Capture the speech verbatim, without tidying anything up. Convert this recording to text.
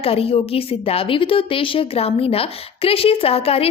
ಕರಿಯೋಗಿ ಸಿದ್ಧ ವಿವಿಧೋದ್ದೇಶ ಗ್ರಾಮೀಣ ಕೃಷಿ ಸಹಕಾರಿ.